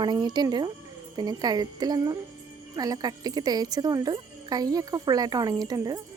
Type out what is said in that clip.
ഉണങ്ങിയിട്ടുണ്ട്. പിന്നെ കഴുത്തിലൊന്നും നല്ല കട്ടിക്ക് തേച്ചതുകൊണ്ട് കൈയൊക്കെ ഫുള്ളായിട്ട് ഉണങ്ങിയിട്ടുണ്ട്.